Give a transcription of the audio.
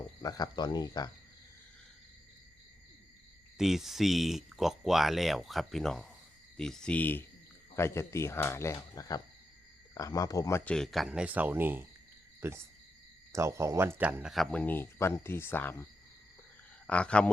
นะครับ ตอนนี้ก็ตี 4 กว่าๆ แล้วครับพี่น้อง ตี 4 ใกล้จะตี 5 แล้วนะครับ มาพบมาเจอกันในเสาร์นี้ เป็นเสาร์ของวันจันทร์นะครับ มื้อนี้วันที่ 3 ครับ